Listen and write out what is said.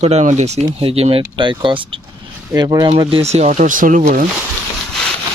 Trichoderma দিয়েছি, হেগিমের টাইকস্ট। এরপরে আমরা দিয়েছি অটোর সলুবোরন।